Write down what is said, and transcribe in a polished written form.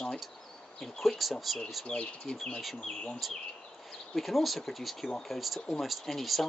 In a quick self-service way the information when you want it. We can also produce QR codes to almost any site.